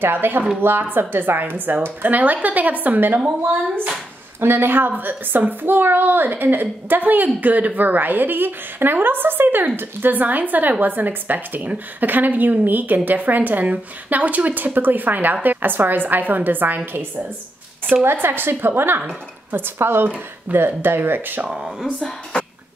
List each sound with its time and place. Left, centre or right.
0.0 s a woman's voice: right
4.4 s a child's voice: right
18.0 s a woman's voice: right
21.5 s speech: centre
22.3 s cough: centre